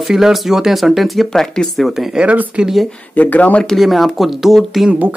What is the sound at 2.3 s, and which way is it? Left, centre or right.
Speech, right.